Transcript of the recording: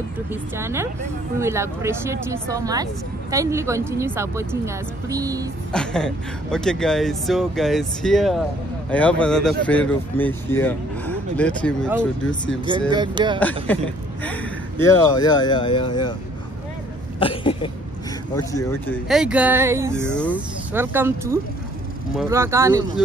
To his channel. We will appreciate you so much. Kindly continue supporting us, please. Okay guys, so guys, here I have another friend of me here. Let him introduce himself. Yeah. Okay. Hey guys, You welcome to Black Animal.